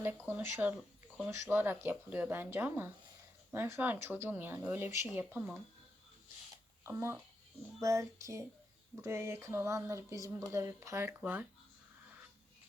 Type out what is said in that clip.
Konuşularak yapılıyor bence ama ben şu an çocuğum yani öyle bir şey yapamam. Ama belki buraya yakın olanlar, bizim burada bir park var.